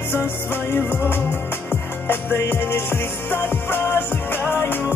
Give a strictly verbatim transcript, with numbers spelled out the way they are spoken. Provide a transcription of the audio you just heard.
Своего. Это я не жизнь так прожигаю.